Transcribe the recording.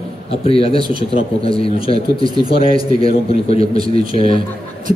Aprile, adesso c'è troppo casino, cioè tutti sti foresti che rompono i coglioni, come si dice.